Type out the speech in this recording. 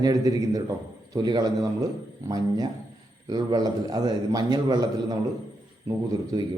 എടുത്തിരിക്കുന്നത് കേട്ടോ. തൊലി കളഞ്ഞ് നമ്മൾ മഞ്ഞ വെള്ളത്തിൽ, അതായത് മഞ്ഞൾ വെള്ളത്തിൽ നമ്മൾ കുതിർത്ത് വയ്ക്കും.